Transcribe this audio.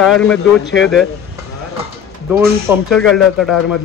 Tyre में दो छेद आहे, दोन पंक्चर काढले आता टायरमधले.